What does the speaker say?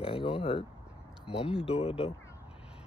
Ain't gonna hurt. Mama do it though.